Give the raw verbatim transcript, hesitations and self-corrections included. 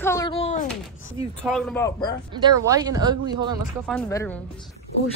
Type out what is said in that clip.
Colored ones. What are you talking about, bruh? They're white and ugly. Hold on, let's go find the better ones. Oh,